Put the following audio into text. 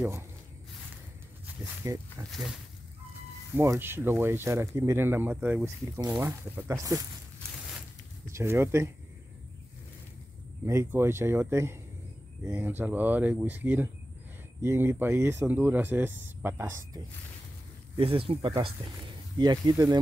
Es que aquí mulch lo voy a echar aquí. Miren la mata de güisquil cómo va, de pataste, de chayote. México es chayote, en El Salvador es güisquil y en mi país Honduras es pataste. Ese es un pataste. Y aquí tenemos.